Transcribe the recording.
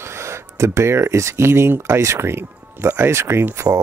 The bear is eating ice cream. The ice cream falls.